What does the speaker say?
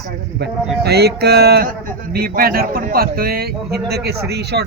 एक मी बॅनर पण पाहतोय, हिंद केसरी शॉर्ट.